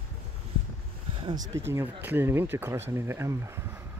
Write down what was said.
And speaking of clean winter cars, I mean the M.